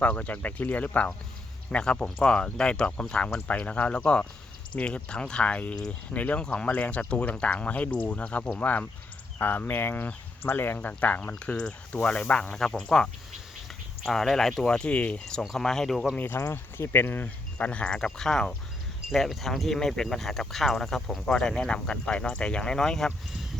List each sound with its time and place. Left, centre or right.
0.0 s speech: left
1.8 s speech: left
6.1 s speech: left
10.8 s speech: left
11.5 s speech: centre
15.5 s speech: centre
16.1 s speech: left
17.2 s speech: left
18.2 s speech: centre
21.7 s speech: centre